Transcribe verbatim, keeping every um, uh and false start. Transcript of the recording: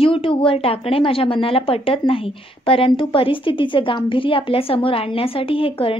यूट्यूबवर टाकणे माझ्या मनाला पटत नाही, परंतु परिस्थितीचे गांभीर्य आपल्यासमोर आणण्यासाठी हे करणे.